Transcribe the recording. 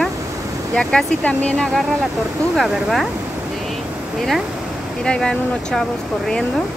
Ya casi también agarra la tortuga, ¿verdad? Sí. Mira, mira, ahí van unos chavos corriendo.